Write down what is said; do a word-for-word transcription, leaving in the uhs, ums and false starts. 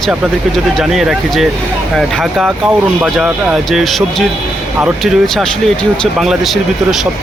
আপনাদেরকে যদি জানিয়ে রাখি যে আহ, ঢাকা কাওরান বাজার আহ, যে সবজির আড়তটি রয়েছে, আসলে এটি হচ্ছে বাংলাদেশের ভিতরে সব।